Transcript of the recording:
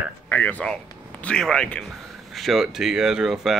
I guess I'll see if I can show it to you guys real fast.